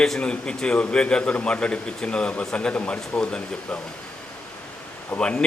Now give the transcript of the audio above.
ఇప్పించి వివేక్ గారితో మాట్లాడి ఇప్పించిన సంగతి మర్చిపోవద్దని చెప్తాము. అవన్నీ.